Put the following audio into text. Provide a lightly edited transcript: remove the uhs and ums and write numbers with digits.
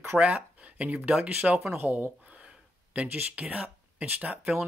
Crap and you've dug yourself in a hole, then just get up and start filling.